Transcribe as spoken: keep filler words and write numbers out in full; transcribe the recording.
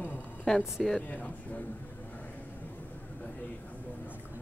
Can't see it. Man, I'm struggling. But hey, I'm going.